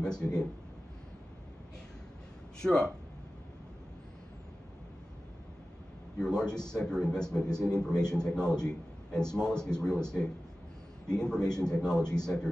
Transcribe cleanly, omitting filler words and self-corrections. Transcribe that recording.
Invested in? Sure. Your largest sector investment is in information technology, and smallest is real estate. The information technology sector.